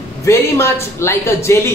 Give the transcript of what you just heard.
Very much like a jelly.